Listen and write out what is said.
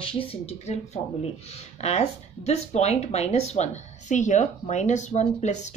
Cauchy's integral formulae, as this point minus 1, see here, minus 1 plus